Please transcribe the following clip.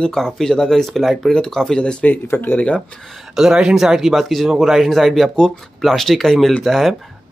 तो काफ़ी ज़्यादा अगर इस पर लाइट पड़ेगा तो काफ़ी ज़्यादा इस पर इफेक्ट करेगा। अगर right hand side की बात कीजिए तो आपको right hand side भी आपको प्लास्टिक का ही मिलता है।